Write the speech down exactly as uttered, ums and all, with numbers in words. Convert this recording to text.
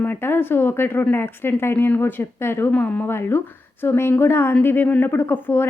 అనమాట. సో ఒకటి రెండు యాక్సిడెంట్లు అయినాయి అని కూడా చెప్పారు మా అమ్మ వాళ్ళు. సో మేము కూడా on the way ఉన్నప్పుడు ఒక ఫోర్.